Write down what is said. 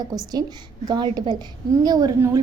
Question Caldwell. இங்கே ஒரு நூல்.